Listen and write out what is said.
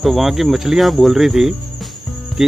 तो वहाँ की मछलियाँ बोल रही थी कि।